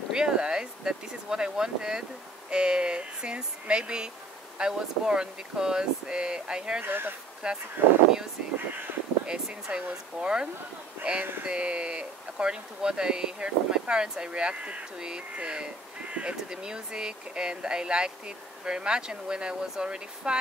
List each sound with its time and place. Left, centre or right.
0.1 s speech: centre
6.8 s speech: right
7.4 s speech: centre
9.2 s speech: centre